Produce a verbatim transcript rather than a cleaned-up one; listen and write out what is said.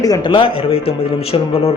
గంటల ఇరవై తొమ్మిది నిమిషాల.